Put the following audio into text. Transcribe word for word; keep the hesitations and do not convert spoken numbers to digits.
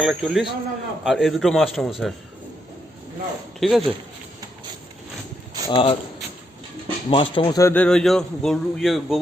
লাখ চল্লিশ। আর এই দুটো মাস্টারমশাই, ঠিক আছে। আর মাস্টারমশাইদের ওই যে গরু ইয়ে।